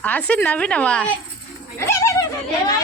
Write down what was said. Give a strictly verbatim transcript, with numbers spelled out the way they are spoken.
ఆసి నవ్వినవా?